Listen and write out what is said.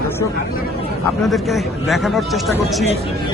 দর্শক, আপনাদেরকে দেখানোর চেষ্টা করছি।